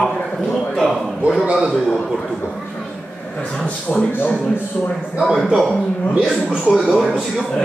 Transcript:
Puta, mano. Boa jogada do Portugal. Mas é um escorregão, né? Não, então, mesmo com o escorregão, ele conseguiu.